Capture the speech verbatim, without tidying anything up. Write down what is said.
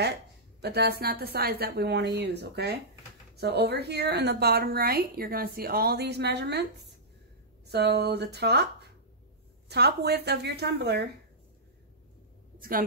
But that's not the size that we want to use, okay? So over here in the bottom right, you're gonna see all these measurements. So the top, top width of your tumbler is gonna